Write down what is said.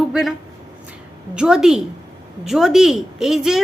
ঢুকবে না। যদি এই যে।